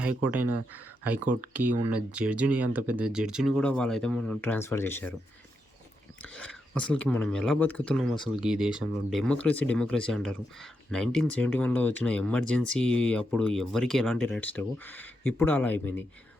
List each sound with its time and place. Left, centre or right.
0.2 s speech: centre
0.4 s speech: right
1.3 s speech: centre
6.2 s speech: centre